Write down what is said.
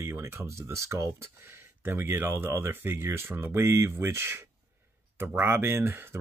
When it comes to the sculpt. Then we get all the other figures from the wave, which the Robin